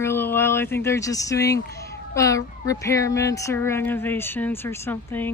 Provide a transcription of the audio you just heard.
For a little while, I think they're just doing repairments or renovations or something.